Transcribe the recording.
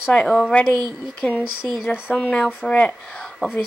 Site already, you can see the thumbnail for it. Obviously.